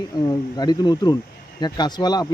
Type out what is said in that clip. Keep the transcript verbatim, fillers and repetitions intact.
अ, गाडीतून उतरून या कासवाला आपल्या.